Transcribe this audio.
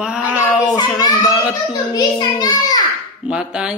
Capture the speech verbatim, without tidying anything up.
Wow, serem banget tuh. Matanya.